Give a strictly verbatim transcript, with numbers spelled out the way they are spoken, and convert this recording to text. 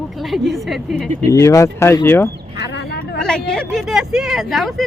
ભૂખ લાગી છે તે. એ વાત સાચી હો. ઓલા કે દીધે છે જાવ છે.